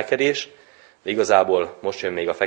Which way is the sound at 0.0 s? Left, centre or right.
Centre.